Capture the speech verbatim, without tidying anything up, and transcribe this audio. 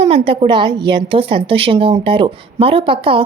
అంతా కూడా ఎంతో సంతోషంగా ఉంటారు. మరోపక్క.